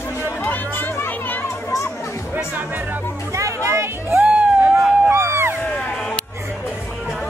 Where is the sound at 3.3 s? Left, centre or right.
Right.